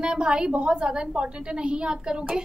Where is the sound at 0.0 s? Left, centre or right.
Centre.